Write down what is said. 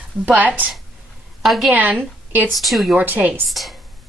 But again, it's to your taste.